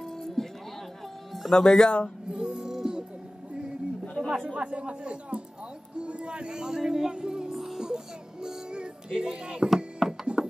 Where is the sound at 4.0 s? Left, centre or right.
Left.